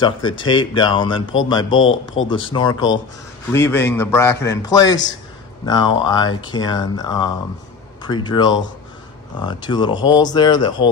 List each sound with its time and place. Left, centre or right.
0.0 s speech: centre
1.7 s a man's voice: left
2.2 s speech: centre